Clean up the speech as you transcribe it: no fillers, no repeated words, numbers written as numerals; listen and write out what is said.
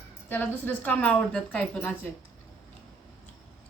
त्याला दुसरेच काम आवडतात काय पण असे.